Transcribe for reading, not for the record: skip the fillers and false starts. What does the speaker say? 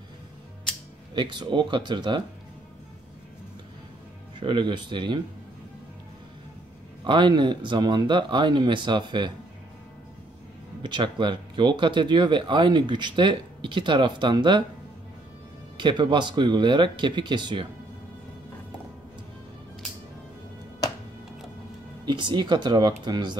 XO Cutter'da şöyle göstereyim. Aynı zamanda aynı mesafe bıçaklar yol kat ediyor ve aynı güçte iki taraftan da kepe baskı uygulayarak kepi kesiyor. XE Cutter'a baktığımızda